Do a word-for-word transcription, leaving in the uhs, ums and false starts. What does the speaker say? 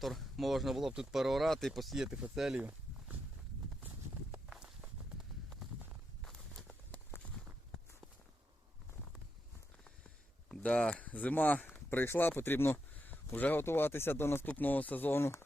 Можна було б тут переорати і посіяти фацелію. Да, зима прийшла, потрібно вже готуватися до наступного сезону.